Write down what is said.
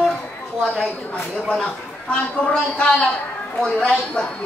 Oh atail tungoal ehupene pahn kupwuren kahlap oh irail me